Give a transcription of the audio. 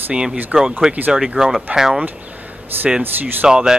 See him, he's growing quick. He's already grown a pound since you saw that.